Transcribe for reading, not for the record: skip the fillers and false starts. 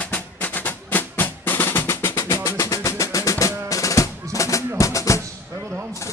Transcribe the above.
Ja, beste mensen, en we zitten hier hamsters. We hebben wat hamsters.